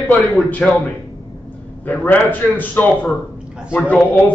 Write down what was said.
Anybody would tell me that Rathjen and Stouffer would go 0